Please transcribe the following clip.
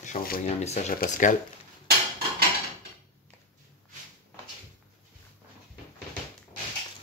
J'ai envoyé un message à Pascal.